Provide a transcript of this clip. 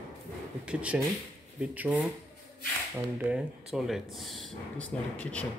The kitchen, bedroom, and then toilet. Dis na di kichin.